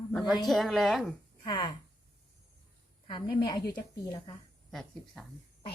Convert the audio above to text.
มันก็แข็งแรง ค่ะ ถามได้แม่อายุจักปีแล้วคะ 83